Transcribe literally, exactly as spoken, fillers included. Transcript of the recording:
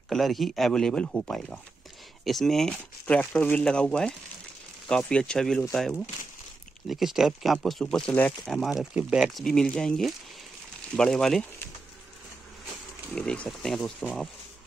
Colour ही available हो पाएगा। इसमें ट्रैक्टर व्हील लगा हुआ है, काफ़ी अच्छा व्हील होता है वो। देखिए इस टाइप के आपको super select M R F के बैग्स भी मिल जाएंगे बड़े वाले, ये देख सकते हैं दोस्तों आप।